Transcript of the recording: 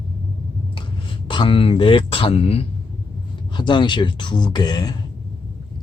방 4칸, 화장실 2개.